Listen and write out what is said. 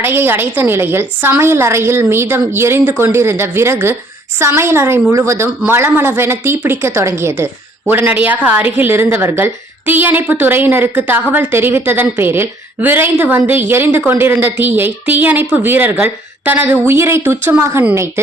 கடையை அடைத்த நிலையில் சமையல் அறையில் மீதம் எரிந்து கொண்டிருந்த விறகு சமையலறை முழுவதும் மளமளவென தீப்பிடிக்க தொடங்கியது. உடனடியாக அருகில் இருந்தவர்கள் தீயணைப்பு துறையினருக்கு தகவல் தெரிவித்ததன் பேரில் விரைந்து வந்து எரிந்து கொண்டிருந்த தீயை தீயணைப்பு வீரர்கள் தனது உயிரை துச்சமாக நினைத்து.